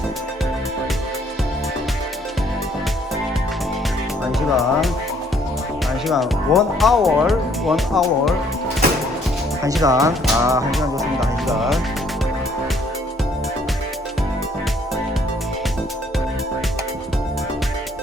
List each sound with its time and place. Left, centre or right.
4.4 s speech: centre
6.1 s speech: centre
9.8 s speech: centre
11.2 s music: centre